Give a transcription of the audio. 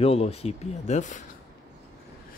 Велосипедов.